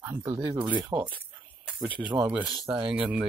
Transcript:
Unbelievably hot, which is why we're staying in